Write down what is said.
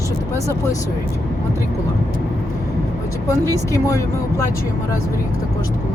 Що тебе записують, матрикула. Отже, по англійській мові ми оплачуємо раз в рік також таку.